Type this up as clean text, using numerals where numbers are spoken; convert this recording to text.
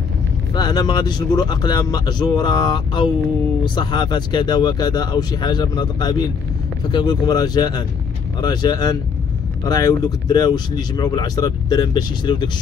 فأنا ما غاديش نقولوا أقلام ماجوره أو صحافة كذا وكذا أو شي حاجة من هذا القبيل. فكنقول لكم رجاء رجاء راعيو دوك الدراوش اللي جمعوا بالعشرة بالدرهم باش يشريو داك.